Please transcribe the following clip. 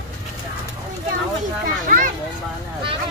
ឲ្យថាមកល្មមបានហើយ។